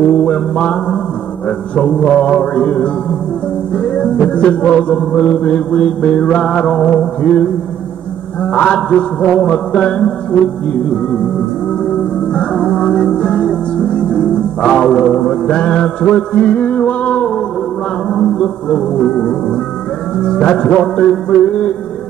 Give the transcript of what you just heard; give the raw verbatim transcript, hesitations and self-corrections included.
Am I, and so are you. If this was a movie, we'd be right on cue. I just wanna dance with you. I wanna dance with you. I wanna dance with you all around the floor. That's what they make.